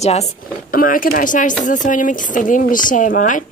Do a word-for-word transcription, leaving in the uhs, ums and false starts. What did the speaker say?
Ama arkadaşlar, size söylemek istediğim bir şey var.